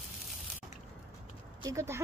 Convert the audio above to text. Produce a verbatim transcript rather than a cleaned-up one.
이것도.